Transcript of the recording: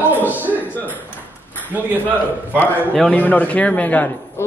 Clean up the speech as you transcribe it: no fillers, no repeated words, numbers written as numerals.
Oh shit! You only get 5 though. 5? They don't even know the cameraman got it.